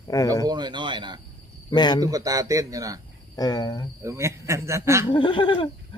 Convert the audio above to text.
เออ ลำโพงน้อยๆนะ แม่น ตุ๊กตาเต้นอยู่นะ เออ เออแม่นจ้ะนะ